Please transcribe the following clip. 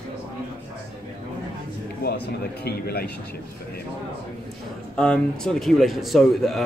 What are some of the key relationships for him? Some of the key relationships. So.